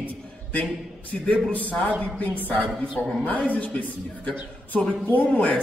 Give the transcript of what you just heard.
Tem se debruçado e pensado de forma mais específica sobre como é.